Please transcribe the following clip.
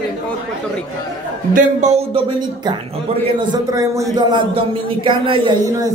Dembow Puerto Rico. Dembow dominicano, porque nosotros hemos ido a la Dominicana y ahí nos